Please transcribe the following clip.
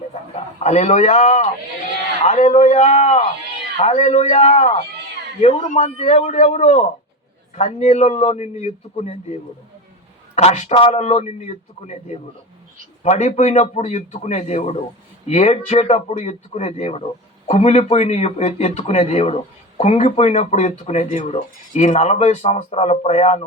లేదంట. హల్లెలూయా, హల్లెలూయా, హల్లెలూయా. ఎవరు మన దేవుడు? ఎవరు? కన్నీళ్ళల్లో నిన్ను ఎత్తుకునే దేవుడు, కష్టాలలో నిన్ను ఎత్తుకునే దేవుడు, పడిపోయినప్పుడు ఎత్తుకునే దేవుడు, ఏడ్చేటప్పుడు ఎత్తుకునే దేవుడు, కుమిలిపోయిన ఎత్తుకునే దేవుడు, కుంగిపోయినప్పుడు ఎత్తుకునే దేవుడు. ఈ 40 సంవత్సరాల ప్రయాణం.